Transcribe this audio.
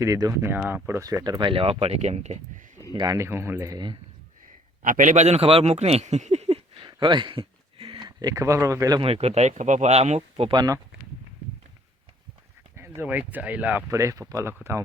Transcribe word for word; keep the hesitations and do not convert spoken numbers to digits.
દીધું ને આ આપણો સ્વેટર ભાઈ લેવા પડે, કેમ કે ગાંડી હું હું લે. આ પેલી બાજુનું ખબર મૂક નહીં હોય, એક ખબર પર પેલો મૂક્યો હતા, એક ખબર પર આ મૂક પપ્પાનો. જો ભાઈ, ચાલ્યા આપણે પપ્પા લોકો.